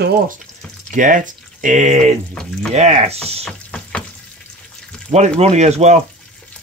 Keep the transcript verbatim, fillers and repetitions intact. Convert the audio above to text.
Toast. Get in. Yes. Want it runny as well.